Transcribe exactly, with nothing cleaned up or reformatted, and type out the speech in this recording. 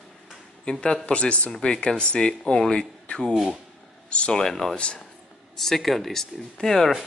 In that position we can see only two solenoids. Second is in there.